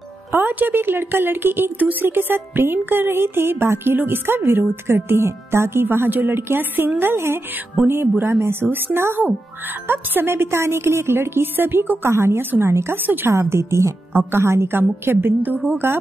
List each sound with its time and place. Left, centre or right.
0.3 s a woman's voice: right
13.3 s a woman's voice: right